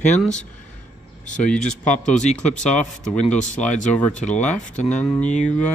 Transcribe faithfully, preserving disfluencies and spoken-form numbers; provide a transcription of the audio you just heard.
Pins. So you just pop those E-clips off, the window slides over to the left, and then you uh,